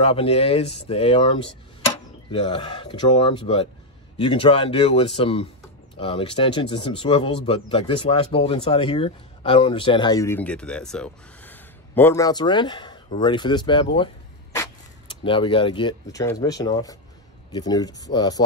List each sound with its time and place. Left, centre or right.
0.0 s speech: left